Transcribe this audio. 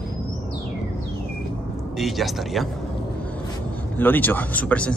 Y ya estaría. Lo dicho, súper sencillo.